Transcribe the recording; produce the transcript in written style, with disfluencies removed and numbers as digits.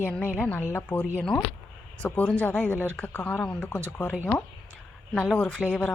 எண்ணெயில் நல்லா பொரியணும். ஸோ பொரிஞ்சாதான் இதில் இருக்க காரம் வந்து கொஞ்சம் குறையும், நல்ல ஒரு ஃப்ளேவராக.